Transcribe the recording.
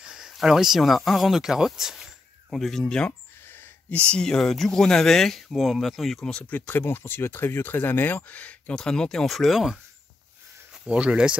Alors ici, on a un rang de carottes, qu'on devine bien. Ici, du gros navet. Bon, maintenant, il commence à plus être très bon. Je pense qu'il doit être très vieux, très amer. Qui est en train de monter en fleurs. Bon, je le laisse.